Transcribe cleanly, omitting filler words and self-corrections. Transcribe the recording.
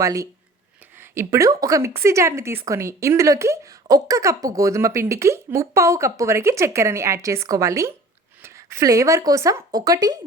ఇప్పుడు ఒక మిక్సీ జార్ని తీసుకొని ఇందులోకి 1 కప్పు గోధుమ పిండికి 3/4 కప్పు వరకు చక్కెరని యాడ్ చేసుకోవాలి. ఫ్లేవర్ కోసం 1